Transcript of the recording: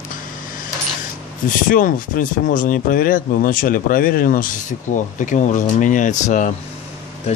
Все, в принципе, можно не проверять. Мы вначале проверили наше стекло. Таким образом меняется.